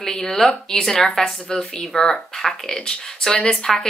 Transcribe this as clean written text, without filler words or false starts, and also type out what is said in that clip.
Look using our Festival Fever package. So in this package,